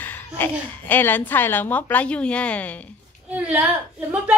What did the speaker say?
Ê lần xài là móp lá du nha. Là móp.